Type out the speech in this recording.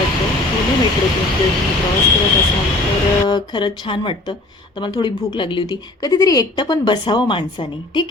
वाटतं. पुणे मेट्रोतून जर तुम्ही प्रवास करत असाल तर खरंच छान वाटतं. तर मला थोडी भूक लागली होती. कधीतरी एकटं पण बसावं माणसाने, ठीक.